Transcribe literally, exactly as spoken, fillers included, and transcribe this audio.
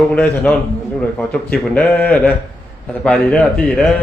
ลงเลยซะเนาะลุงเลยขอจบคลิปก่อนเด้อเด้อสบายดีเด้อที่เด้อ.